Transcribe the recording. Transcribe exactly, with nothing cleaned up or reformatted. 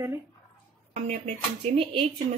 हमने अपने चमचे में एक चम्मच।